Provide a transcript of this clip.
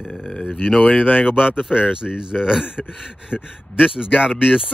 If you know anything about the Pharisees, this has got to be a